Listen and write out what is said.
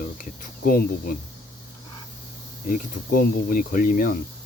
이렇게 두꺼운 부분, 이렇게 두꺼운 부분이 걸리면.